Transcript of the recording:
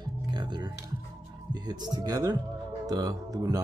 Gather the hits together. The